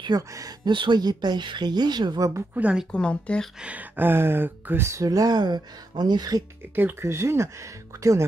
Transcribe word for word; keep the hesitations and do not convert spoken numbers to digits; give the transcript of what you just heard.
Ne soyez pas effrayés, je vois beaucoup dans les commentaires euh, que cela euh, en effraie quelques-unes. Écoutez, on n'a